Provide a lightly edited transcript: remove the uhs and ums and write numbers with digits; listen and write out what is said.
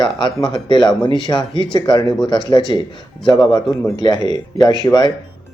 आत्महत्येला मनीषा हीच कारणीभूत असल्याचे जबाबातून म्हटले आहे. याशिवाय.